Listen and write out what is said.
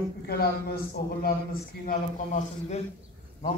Ukalarimiz, o'g'illarimiz qiynalib qolmasin deb.